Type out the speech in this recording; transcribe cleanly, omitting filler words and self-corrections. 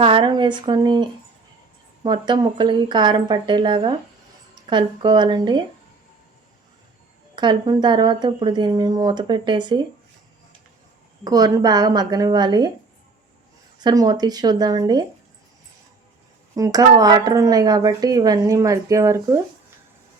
కారం వేసుకొని మొత్తం ముక్కలకి కారం పట్టేలాగా కలుపుకోవాలండి. కలిపిన తర్వాత ఇప్పుడు దీన్ని మీద మూత పెట్టేసి కూరని బాగా మగ్గనివ్వాలి. సరే మూత తీసి చూద్దామండి. ఇంకా వాటర్ ఉన్నాయి కాబట్టి ఇవన్నీ మగ్గే వరకు.